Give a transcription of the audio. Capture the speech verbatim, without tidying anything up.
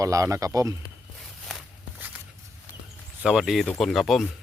ลาวนะครับผม สวัสดีทุกคนครับผม